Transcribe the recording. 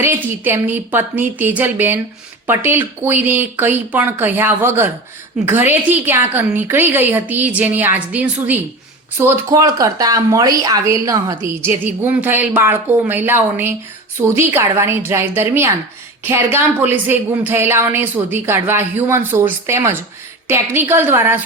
ઘરેથી તેમની પત્ની તેજલબેન પટેલ કોઈને કંઈ પણ કહ્યા વગર ઘરેથી ક્યાંક નીકળી ગઈ હતી, જેની આજ દિન સુધી શોધખોળ કરતા મળી આવેલ ન હતી. જેથી ગુમ થયેલ બાળકો, મહિલાઓને શોધી કાઢવાની ડ્રાઈવ દરમિયાન ખેરગામ પોલીસે ગુમ થયેલાઓને શોધી કાઢવા હ્યુમન સોર્સ તેમજ ટેકનિકલ દ્વારા.